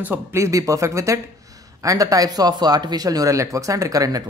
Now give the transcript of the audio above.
So please be perfect with it. And the types of artificial neural networks and recurrent networks.